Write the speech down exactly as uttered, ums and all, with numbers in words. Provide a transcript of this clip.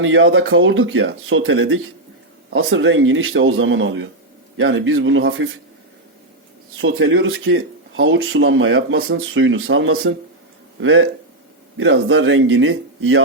Yağda kavurduk ya, soteledik. Asıl rengini işte o zaman alıyor. Yani biz bunu hafif soteliyoruz ki havuç sulanma yapmasın, suyunu salmasın ve biraz da rengini yağ.